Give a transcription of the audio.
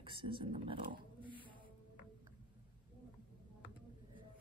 X's in the middle.